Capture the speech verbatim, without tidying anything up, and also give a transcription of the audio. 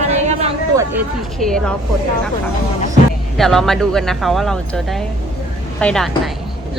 ตอนนี้กำลังตรวจ เอ ที เค รอผลนะคะ เดี๋ยวเรามาดูกันนะคะว่าเราจะได้ ไปด่านไหน